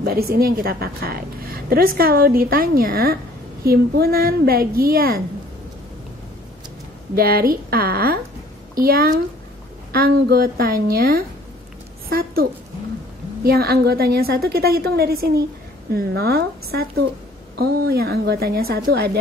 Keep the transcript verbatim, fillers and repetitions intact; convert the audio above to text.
Baris ini yang kita pakai. Terus kalau ditanya himpunan bagian dari A yang anggotanya satu. Yang anggotanya satu kita hitung dari sini. nol, satu. Oh, yang anggotanya satu ada.